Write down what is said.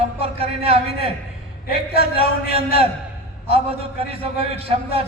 સંપર્ક કરીને આવીને એક જ રાઉન્ડની અંદર આ બધું કરી શકો એવી ક્ષમતા.